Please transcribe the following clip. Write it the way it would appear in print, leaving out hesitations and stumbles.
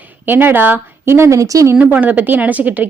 என்னடா இன்னும் அந்த நிச்சயம் நின்று போனதை பத்தி நினைச்சுக்கிட்டு?